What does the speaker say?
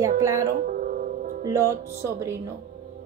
Claro, Lot sobrino.